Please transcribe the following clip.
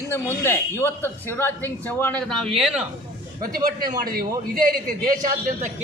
ಇನ್ನು ಮುಂದೆ ಇವತ್ತು ಶಿವರಾಜ್ ಸಿಂಗ್ ಚೌಹಾಣ್ಗೆ ನಾವು ಏನು ಪ್ರತಿಭಟನೆ ಮಾಡಿದೀವೋ, ಇದೇ ರೀತಿ ದೇಶಾದ್ಯಂತ.